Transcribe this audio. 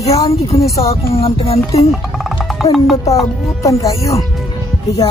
Higaan ko ni sa akong anting-anting. Ano tabutan kayo. Higa.